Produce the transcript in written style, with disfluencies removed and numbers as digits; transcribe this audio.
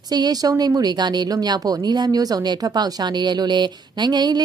စစ်ရေးရှုံးနိမ့်မှုတွေကနေလွတ်မြောက်ဖို့နည်းလမ်းမျိုးစုံနဲ့ထွက်ပေါက်ရှာနေတယ်လို့လည်းနိုင်ငံရေး